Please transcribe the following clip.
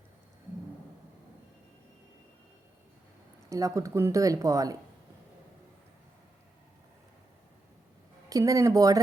ఇలా కుట్టుకుంటూ వెళ్ళిపోవాలి. కింద నేను బార్డర్.